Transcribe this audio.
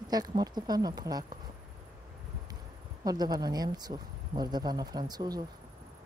I tak mordowano Polaków. Mordowano Niemców, mordowano Francuzów.